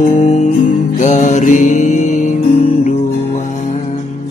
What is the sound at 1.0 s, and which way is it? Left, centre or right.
Mantra, left.